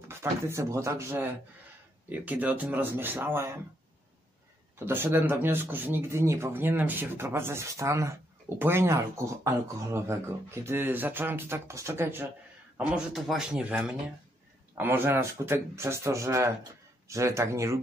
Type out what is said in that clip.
W praktyce było tak, że kiedy o tym rozmyślałem, to doszedłem do wniosku, że nigdy nie powinienem się wprowadzać w stan upojenia alkoholowego. Kiedy zacząłem to tak postrzegać, że a może to właśnie we mnie? A może na skutek przez to, że tak nie lubię.